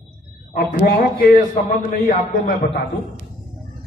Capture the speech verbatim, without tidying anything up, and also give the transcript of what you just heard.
अफवाहों के संबंध में ही आपको मैं बता दूं।